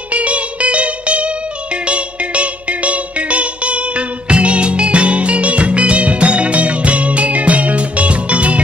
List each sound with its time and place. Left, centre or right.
0.1 s music: right